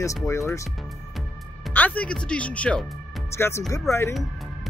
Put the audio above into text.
Spoilers. I think it's a decent show. It's got some good writing.